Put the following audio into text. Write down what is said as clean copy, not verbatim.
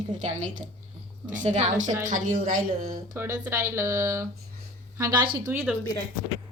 त्याला नाही तर ते सगळं औषध थोडंच राहिलं. खाली येऊ राहिलं. थोडंच राहिलं. हा गाशी, तू इथं उभी राह.